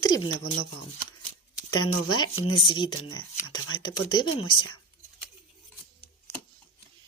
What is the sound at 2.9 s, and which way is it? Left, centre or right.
Speech, left.